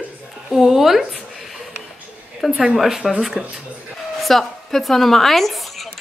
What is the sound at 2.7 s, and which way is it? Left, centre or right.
Speech, centre.